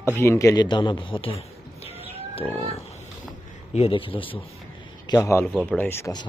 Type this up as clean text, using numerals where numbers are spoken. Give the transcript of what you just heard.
अभी इनके लिए दाना बहुत है। तो ये देखिए दोस्तों क्या हाल हुआ पड़ा है इसका।